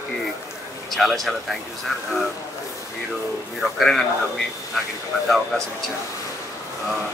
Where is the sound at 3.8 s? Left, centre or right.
Centre.